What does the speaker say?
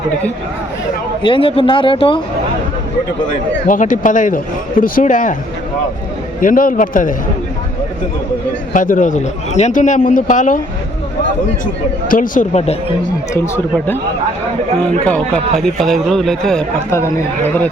ఇప్పటికి ఏం చెప్పినా రేటు? 1.15. ఇప్పుడు చూడా ఎన్ని రోజులు పడుతుంది? 10 రోజులు. ఎంత ఉన్నాయి ముందు పాలు? తొలిసూరు పడ్డాయి. తొలిసూరు పడ్డాయి. ఇంకా ఒక 10-15 రోజులు అయితే పడుతుందని బ్రదర్.